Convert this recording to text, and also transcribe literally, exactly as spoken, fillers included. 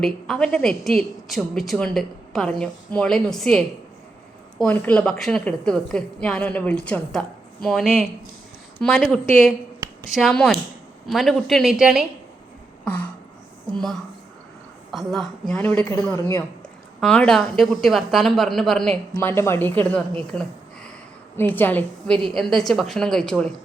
അവന്റെ നെറ്റിയിൽ ചുംബിച്ചുകൊണ്ട് പറഞ്ഞു, മോളെ നുസിയെ, ഓനക്കുള്ള ഭക്ഷണമൊക്കെ എടുത്ത് വെക്ക്, ഞാനോനെ വിളിച്ചുണർത്താം. മോനെ, ഉമ്മാന്റെ കുട്ടിയെ, ഷാമോൻ, ഉമ്മാന്റെ കുട്ടി എണീറ്റാണേ. ആ ഉമ്മ, അല്ലാ, ഞാനിവിടെ കിടന്നുറങ്ങിയോ? ആടാ, എന്റെ കുട്ടി വർത്താനം പറഞ്ഞ് പറഞ്ഞേ ഉമ്മാന്റെ മടിയിൽ കിടന്നുറങ്ങിക്കണ്. നീച്ചാളി വരി, എന്താ വെച്ചാൽ ഭക്ഷണം കഴിച്ചോളി.